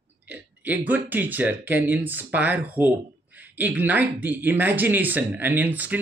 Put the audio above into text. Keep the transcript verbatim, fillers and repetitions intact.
A good teacher can inspire hope, ignite the imagination, and instill.